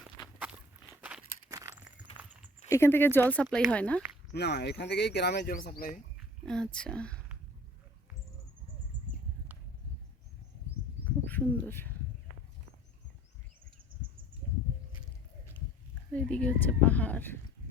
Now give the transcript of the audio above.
এখান থেকে জল সাপ্লাই হয় না? না, এখান থেকেই গ্রামের জল সাপ্লাই হয়। আচ্ছা, খুব সুন্দর। এদিকে হচ্ছে পাহাড়।